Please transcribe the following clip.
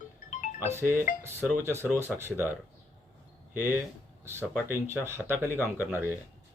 असे सर्वच्या सर्व साक्षीदार हे सपाटेंच्या हाताखाली काम करणारे.